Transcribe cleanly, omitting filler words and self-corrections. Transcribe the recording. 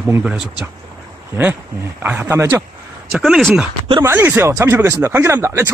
몽돌 해수욕장. 예, 예. 아, 아담하죠? 자, 끝내겠습니다. 여러분 안녕히 계세요. 잠시 뵙겠습니다. 강진합니다. Let's.